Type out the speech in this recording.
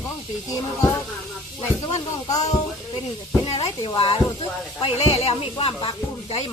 ของปีจิมเขา ในส่วนของเขาเป็นอะไรที่ว่ารู้สึกไปเล่แล้วมีความภาคภูมิใจ